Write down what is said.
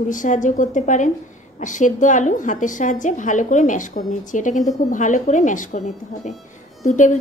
ছুরির সাহায্য করতে পারেন। আর সেদ্ধ আলু হাতের সাহায্যে ভালো করে ম্যাশ করে নিচ্ছি। এটা কিন্তু খুব ভালো করে ম্যাশ করে নিতে হবে। 2 টেবিল